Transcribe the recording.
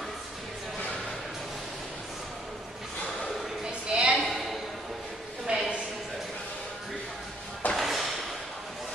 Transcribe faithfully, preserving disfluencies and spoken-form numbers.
Nice, Dan. Come in.